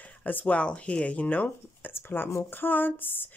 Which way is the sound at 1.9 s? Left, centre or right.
Left.